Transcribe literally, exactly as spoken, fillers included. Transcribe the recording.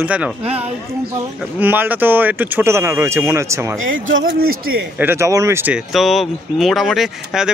তাই না? হ্যাঁ, মালটা তো একটু ছোট দানা রয়েছে মনে হচ্ছে আমার। এই জবর মিষ্টি, এটা জবর মিষ্টি। তো মোটামুটি।